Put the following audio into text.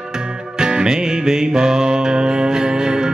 Maybe more.